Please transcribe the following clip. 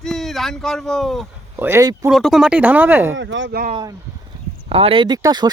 ধান করবো। এই পুরোটুকু মাটি ধান হবে? হ্যাঁ, সব ধান। আর এই দিকটা।